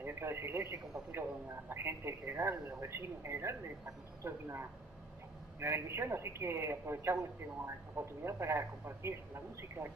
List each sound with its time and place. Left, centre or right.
0.0 s speech: right